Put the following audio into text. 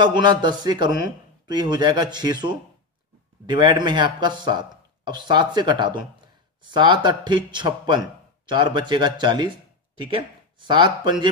गुना 10 से करूं तो ये हो जाएगा 600, डिवाइड में है आपका 7। अब 7 से कटा दो, 7 अट्ठे 56, 4 बचेगा 40, ठीक है। 7 पंजे।